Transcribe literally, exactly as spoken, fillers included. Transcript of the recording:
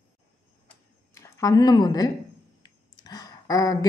അന്നു മുതൽ.